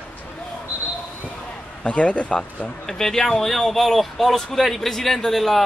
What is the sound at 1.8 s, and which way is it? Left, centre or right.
Speech, left.